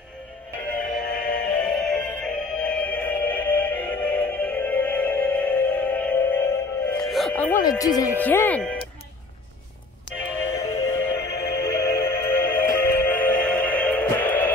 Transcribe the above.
I want to do that again.